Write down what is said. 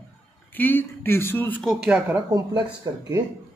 कि टिश्यूज को क्या करा, कॉम्प्लेक्स करके।